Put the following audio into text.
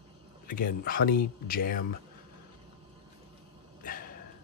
Again, honey, jam.